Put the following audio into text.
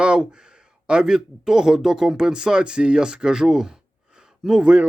А від того до компенсації, я скажу, ну,